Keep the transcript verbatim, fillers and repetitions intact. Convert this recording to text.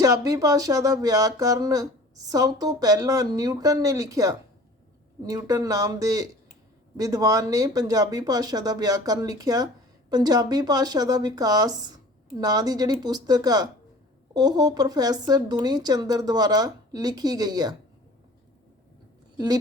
پنجابی بھاشا دا ویاکرن سب توں پہلاں نیوٹن نے لکھیا۔ نیوٹن نام دے ودوان نے پنجابی بھاشا دا ویاکرن لکھیا۔ پنجابی بھاشا دا وکاس ناں دی جیہڑی پستک آ، اوہ پروفیسر دنی چندر دوارا لکھی گئی آ۔